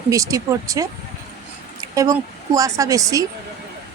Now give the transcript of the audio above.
বৃষ্টি পড়ছে এবং কুয়াশা বেশি।